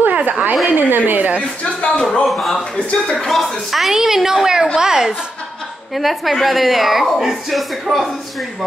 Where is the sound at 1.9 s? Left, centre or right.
Centre.